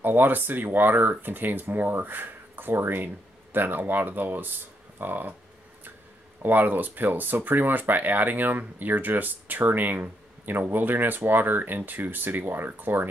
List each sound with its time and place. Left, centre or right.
0.0 s speech: right
6.4 s speech: right